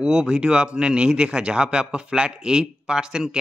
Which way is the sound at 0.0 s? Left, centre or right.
Centre.